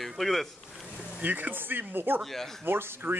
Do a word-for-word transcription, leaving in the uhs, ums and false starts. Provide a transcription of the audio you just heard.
Look at this. You can see more, Yeah. more screen.